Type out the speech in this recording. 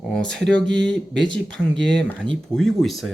세력이 매집한 게 많이 보이고 있어요.